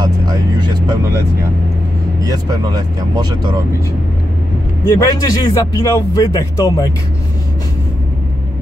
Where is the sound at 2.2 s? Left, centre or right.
Centre.